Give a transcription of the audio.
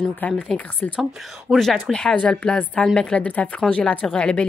كامل ثاني غسلتهم ورجعت كل حاجة لبلاصتها. الماكلة درتها في ال congélateur على بالي.